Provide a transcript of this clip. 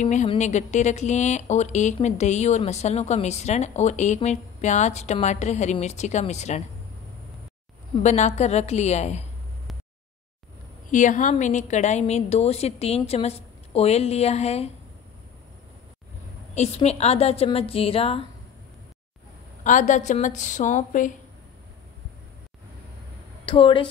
में हमने गट्टे रख लिए हैं और एक में दही और मसालों का मिश्रण और एक में प्याज, टमाटर, हरी मिर्ची का मिश्रण बनाकर रख लिया है। यहाँ मैंने कढ़ाई में 2 से 3 चम्मच ऑयल लिया है। इसमें आधा चम्मच जीरा, आधा चम्मच सौंफ, थोड़े।